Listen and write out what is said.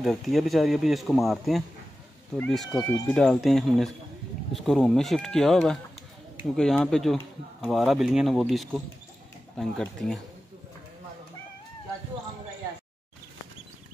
डरती है बेचारी, अभी इसको मारते हैं तो अभी इसको फीड भी डालते हैं। हमने इसको रूम में शिफ्ट किया हुआ है क्योंकि यहाँ पे जो आवारा बिल्लियाँ ना वो भी इसको तंग करती हैं।